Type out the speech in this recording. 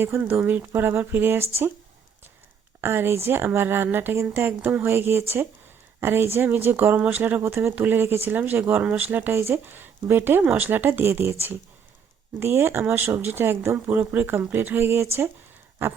দেখুন 2 মিনিট পর আবার ফিরে আসছি। আর এই যে আমার রান্নাটা কিন্তু একদম হয়ে গিয়েছে। আর এই যে আমি যে গরম মশলাটা প্রথমে তুলে রেখেছিলাম, সেই গরম মশলাটা এই যে বেটে মশলাটা দিয়ে দিয়েছি। দিয়ে আমার সবজিটা একদম পুরোপুরি কমপ্লিট হয়ে গিয়েছে।